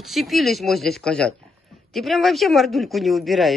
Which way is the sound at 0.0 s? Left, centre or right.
Centre.